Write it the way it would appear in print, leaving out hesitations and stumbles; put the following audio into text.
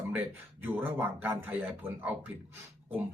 ำเร็จอยู่ระหว่างการขยายผลเอาผิดกลุ่ม